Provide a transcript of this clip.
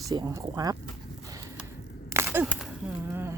เสียงควับ